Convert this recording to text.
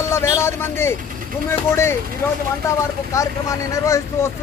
వేలాది మంది గుమిగూడి ఈరోజు వంట వార్పు కార్యక్రమాన్ని నిర్వహిస్తూ వస్తున్నారు.